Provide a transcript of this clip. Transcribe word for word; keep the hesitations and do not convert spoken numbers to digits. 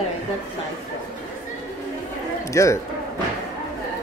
That's nice. Get it.